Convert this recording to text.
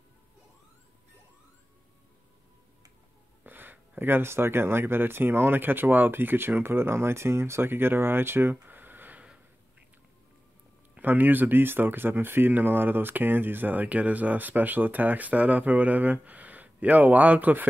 I gotta start getting like a better team. I want to catch a wild Pikachu and put it on my team so I could get a Raichu. My Mew's a beast though, because I've been feeding him a lot of those candies that like get his special attack stat up or whatever. Yo, Wild Clefairy.